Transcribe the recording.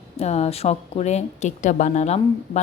শখ করে কেকটা বানালাম।